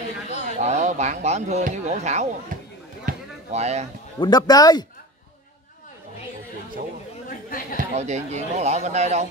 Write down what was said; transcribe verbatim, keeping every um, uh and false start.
Ờ bạn bản thưa như gỗ xảo. Hoài à. Quỳnh đập đây. Còn chuyện chuyện nó lại bên đây đâu.